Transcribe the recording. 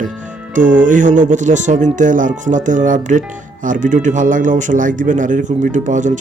তো এই হলো বোতলের সয়াবিন তেল আর খোলা তেলের আপডেট। আর ভিডিওটি ভালো লাগলে অবশ্যই লাইক দিবেন, আর এরকম ভিডিও পাওয়ার জন্য।